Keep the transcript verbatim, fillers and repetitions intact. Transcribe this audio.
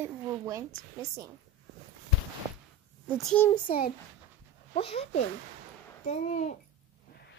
Went missing. The team said, "What happened?" Then.